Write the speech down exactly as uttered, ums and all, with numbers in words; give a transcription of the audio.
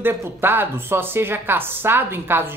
Deputado só seja cassado em caso de